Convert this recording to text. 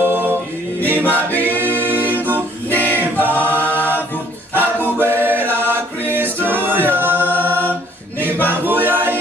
Ndi mabingu ndi mphamvu, akubwera Kristuyo ndi mphamvu ya.